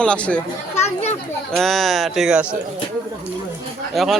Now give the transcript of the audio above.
লাগছে? হ্যাঁ, ঠিক আছে। এখন।